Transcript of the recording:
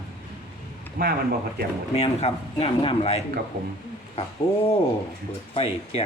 มามันบ่พอเตรียมหมด แมนครับงามงามหลาย ครับผม ครับโอ้เปิดไฟแก้